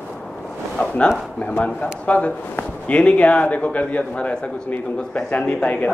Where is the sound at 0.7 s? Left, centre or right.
Centre.